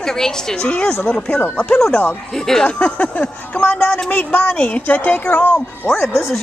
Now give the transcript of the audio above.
Decoration. She is a little pillow, a pillow dog. Come on down and meet Bonnie. Take her home. Or if this is